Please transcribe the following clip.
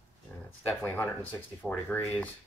And it's definitely 164 degrees.